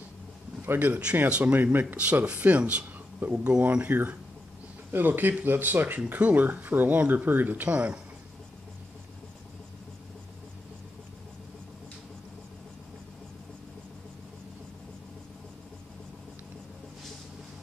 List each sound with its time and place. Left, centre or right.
0.7 s speech: right